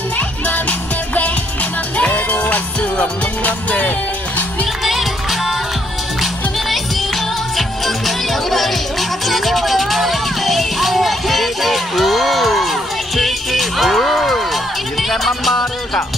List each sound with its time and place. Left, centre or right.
0.5 s music: left
4.8 s music: centre